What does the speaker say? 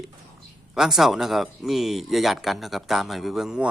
วางเช้านะครับ มีญาติๆ กันนะครับ ตามให้ไปเบิ่งงัว